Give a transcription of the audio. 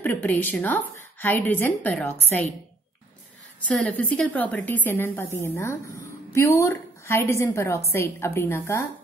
Preparation of hydrogen peroxide. So இதில் physical properties என்னன்னு பார்த்தீங்கன்னா, pure hydrogen peroxide அப்படின்னாக்கா